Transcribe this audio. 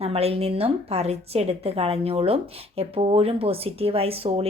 നമ്മളിൽ നിന്നും പറിച്ചെടുത്ത് കളഞ്ഞോളും. എപ്പോഴും പോസിറ്റീവായി സോളിഡ്.